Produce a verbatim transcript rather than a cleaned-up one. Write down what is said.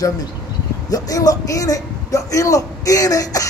Jamil. Your in-law in it. Your in-law in it.